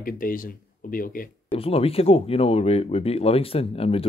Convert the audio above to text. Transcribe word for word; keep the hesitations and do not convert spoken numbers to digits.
Good days and we'll be okay. It was only a week ago, you know, we, we beat Livingston and we